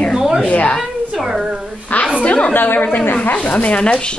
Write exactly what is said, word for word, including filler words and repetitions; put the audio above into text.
More Yeah. spoons or? I still don't know everything that happened. I mean, I know.